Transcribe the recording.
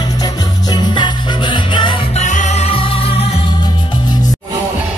Jatuh cinta mengapa?